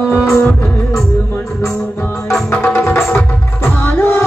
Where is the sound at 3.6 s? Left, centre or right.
Left.